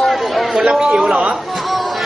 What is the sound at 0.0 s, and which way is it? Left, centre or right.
Chatter, centre.